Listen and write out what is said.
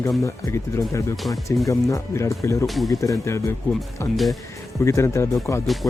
ಚಿಂಗಮ್ನ ಅಗಿತಿದ್ರು ಅಂತ ಹೇಳಬೇಕು. ಆ ಚಿಂಗಮ್ನ ವಿರಾಟ್ ಕೊಹ್ಲಿ ಅವರು ಉಗಿತಾರೆ ಅಂತ ಹೇಳಬೇಕು. ಅಂದರೆ ಉಗಿತಾರೆ ಅಂತ ಹೇಳಬೇಕು. ಅದು ಕೂಡ.